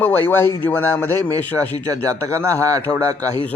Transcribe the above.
वैवाहिक जीवनामध्ये मेष राशीच्या जातकांना हा आठवडा काहीसा.